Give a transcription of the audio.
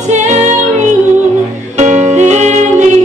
Hotel room and the